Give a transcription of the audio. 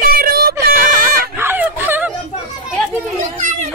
रूपा।